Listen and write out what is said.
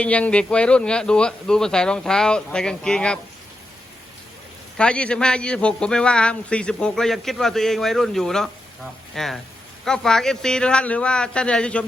ยังเด็กวัยรุ่นครับดูฮะดูมันใส่รองเท้าใส่กางเกงครับ ถ้า25 26ผมไม่ว่าครับ46แล้วยังคิดว่าตัวเองวัยรุ่นอยู่เนาะ ครับ ก็ฝาก FC ทุกท่านหรือว่าท่านใดที่ชม